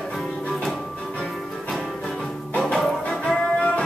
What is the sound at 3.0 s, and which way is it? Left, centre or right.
Music, centre.